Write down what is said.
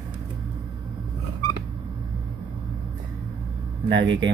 Lagi kayo.